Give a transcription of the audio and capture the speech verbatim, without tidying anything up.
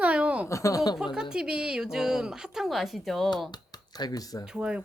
그리고 폴카티비 요즘 어. 핫한 거 아시죠? 알고 있어요. 좋아요.